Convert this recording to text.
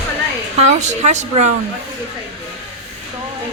Hash brown.